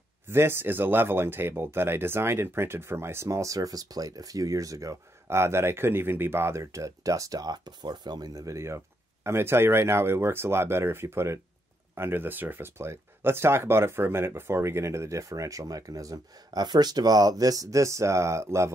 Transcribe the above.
This is a leveling table that I designed and printed for my small surface plate a few years ago that I couldn't even be bothered to dust off before filming the video. I'm going to tell you right now, it works a lot better if you put it under the surface plate. Let's talk about it for a minute before we get into the differential mechanism. First of all, this level